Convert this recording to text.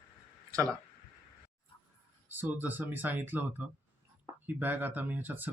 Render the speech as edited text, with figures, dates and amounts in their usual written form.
चला. सो जसं मी सांगितलं होतं, ही बॅग आता मी ह्याच्यात.